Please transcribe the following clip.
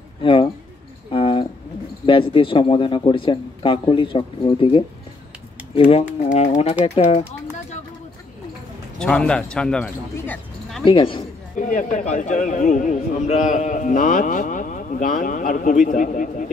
Batch দিয়ে সম্বোধনা করেছেন কাকলি চক্রবর্তীকে এবং ওনাকে একটা ছন্দা ম্যাডাম। ঠিক আছে। একটা কালচারাল গ্রুপ, আমরা নাচ, গান আর কবিতা।